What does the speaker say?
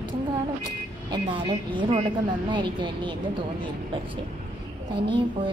കാണും. എന്നാലും ഈ റോഡൊക്കെ നന്നായിരിക്കുമല്ലേ എന്ന് തോന്നിയിരുന്നു. പക്ഷേ തനിയെ പോയി.